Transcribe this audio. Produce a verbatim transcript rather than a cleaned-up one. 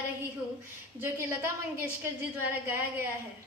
रही हूँ जो कि लता मंगेशकर जी द्वारा गाया गया है।